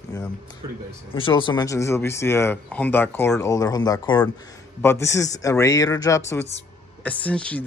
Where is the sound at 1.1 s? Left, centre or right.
Centre.